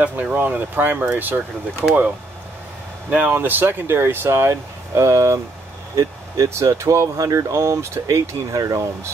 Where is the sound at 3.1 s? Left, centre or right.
Right.